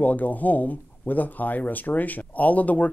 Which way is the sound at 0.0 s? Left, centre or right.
Left.